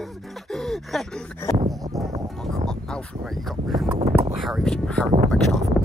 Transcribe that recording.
Alfie, mate, you got Harry Harry stuff.